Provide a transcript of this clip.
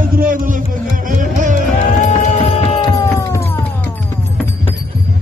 Зрадилися.